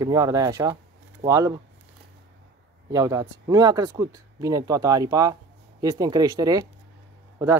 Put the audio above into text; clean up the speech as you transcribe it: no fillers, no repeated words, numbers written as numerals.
Mioară de aia așa, cu alb. Ia uitați, nu a crescut bine toată aripa, este în creștere. Vă dați